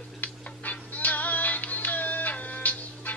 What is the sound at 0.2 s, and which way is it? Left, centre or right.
Music, left.